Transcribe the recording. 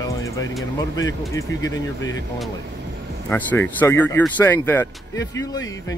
Felony evading in a motor vehicle if you get in your vehicle and leave. I see. So you're saying that if you leave and